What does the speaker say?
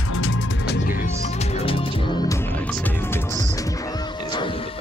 Like here's your avatar, I'd say fits, is one of the